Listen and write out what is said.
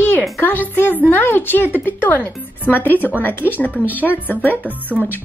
Кажется, я знаю, чей это питомец. Смотрите, он отлично помещается в эту сумочку.